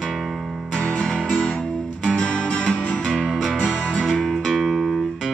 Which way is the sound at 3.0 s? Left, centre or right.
Centre.